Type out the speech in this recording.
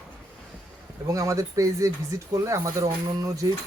এবং আমাদের পেজে ভিজিট করলে আমাদের অন্য অন্য যেই